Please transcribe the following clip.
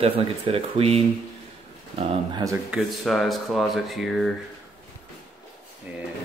Definitely could fit a queen. Has a good size closet here. And